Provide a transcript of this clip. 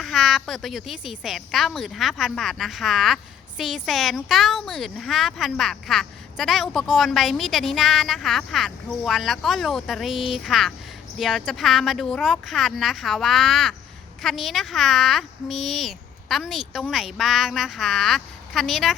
คาเปิดตัวอยู่ที่ 495,000 บาทนะคะ 495,000 บาทค่ะ จะได้อุปกรณ์ใบมีดดานิน่านะคะ ผ่านพรวนแล้วก็โรตารี่ค่ะ เดี๋ยวจะพามาดูรอบคันนะคะว่า คันนี้นะคะมีตำหนิตรงไหนบ้างนะคะ คันนี้นะ